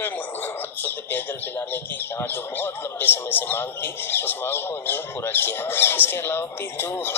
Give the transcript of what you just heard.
शुद्ध पेयजल पिलाने की यहाँ जो बहुत लंबे समय से मांग थी, उस मांग को उन्होंने पूरा किया है। इसके अलावा भी जो।